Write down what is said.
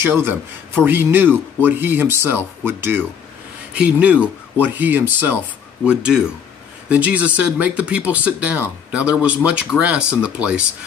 Show them, for he knew what he himself would do. He knew what he himself would do. Then Jesus said, "Make the people sit down." Now there was much grass in the place.